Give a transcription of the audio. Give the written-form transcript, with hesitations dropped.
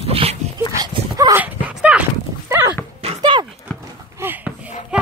Stop! Stop! Stop!